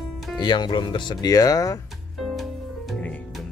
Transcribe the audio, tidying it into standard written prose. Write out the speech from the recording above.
Yang belum tersedia ini belum.